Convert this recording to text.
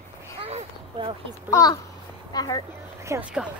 Well, he's bleeding. Oh, that hurt. Okay, let's go.